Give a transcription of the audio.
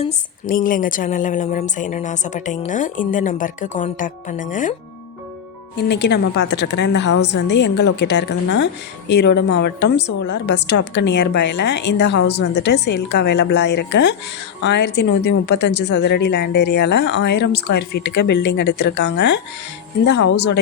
நீங்களும் எங்கள் சேனலில் விளம்பரம் செய்யணும்னு ஆசைப்பட்டீங்கன்னா இந்த நம்பருக்கு காண்டாக்ட் பண்ணுங்கள். இன்றைக்கி நம்ம பார்த்துட்ருக்கிற இந்த ஹவுஸ் வந்து எங்கே லொக்கேட்டாக இருக்குதுன்னா, ஈரோடு மாவட்டம் சோலார் பஸ் ஸ்டாப்க்கு நியர்பையில் இந்த ஹவுஸ் வந்துட்டு சேல்க்கு அவைலபிளாக இருக்குது. 1135 சதுரடி லேண்ட் ஏரியாவில் 1000 ஸ்கொயர் ஃபீட்டுக்கு பில்டிங் எடுத்திருக்காங்க. இந்த ஹவுஸோட